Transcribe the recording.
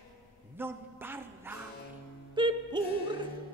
Non parlar. Di pur.